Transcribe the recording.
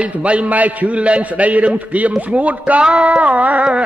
ថ្មីម៉ែឈឺលែងស្ដីរឹងស្គៀមស្ងួតក។